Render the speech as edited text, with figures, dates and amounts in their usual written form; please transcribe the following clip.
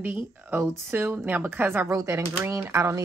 02. Now, because I wrote that in green, I don't need